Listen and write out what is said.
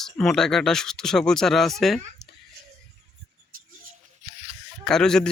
মোটা কাটা সুস্থ সবল চারা আছে। কারো যদি।